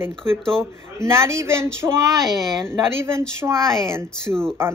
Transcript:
In crypto, not even trying to.